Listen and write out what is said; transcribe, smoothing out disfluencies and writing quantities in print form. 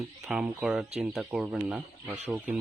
Farm করার চিন্তা করবেন না বা শৌখিন।